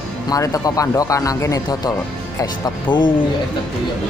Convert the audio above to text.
Mari teko Pandokan nang kene dodol es tebu. Iya, es tebu ya.